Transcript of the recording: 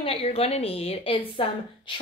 That you're going to need is some